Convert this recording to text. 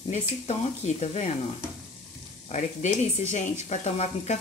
Nesse tom aqui, tá vendo? Olha que delícia, gente, pra tomar com café.